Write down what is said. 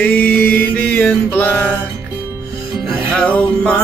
Lady in black, and I held my.